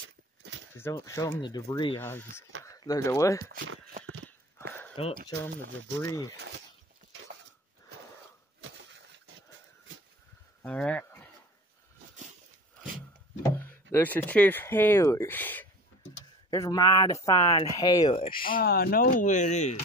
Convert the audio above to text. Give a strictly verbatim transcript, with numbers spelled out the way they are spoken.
Just don't show them the debris. I was just kidding. No, the what? Don't show them the debris. Alright. This is his house. It's mighty fine house. I know it is.